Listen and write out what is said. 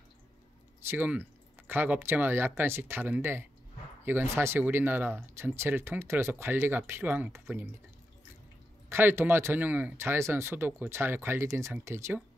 지금 각 업체마다 약간씩 다른데 이건 사실 우리나라 전체를 통틀어서 관리가 필요한 부분입니다. 칼 도마 전용 자외선 소독 후 잘 관리된 상태죠.